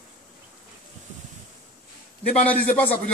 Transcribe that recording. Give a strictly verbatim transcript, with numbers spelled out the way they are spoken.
Ne banalisez pas ça.